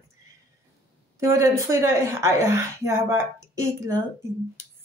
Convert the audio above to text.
Det var den fridag. Ej, jeg har bare ikke lavet en.